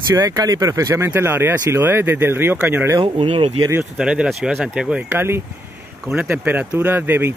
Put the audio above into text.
Ciudad de Cali, pero especialmente en la área de Siloé, desde el río Cañaveralejo, uno de los 10 ríos totales de la ciudad de Santiago de Cali, con una temperatura de